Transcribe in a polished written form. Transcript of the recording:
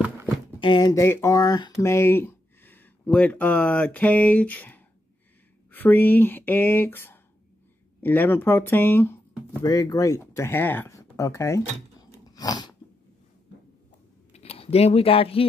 And they are made with cage free eggs, 11 protein. Very great to have, okay? Then we got here.